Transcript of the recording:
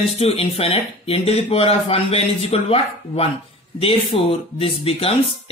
To infinite, n to the power of 1 by n is equal to what? 1. Therefore, this becomes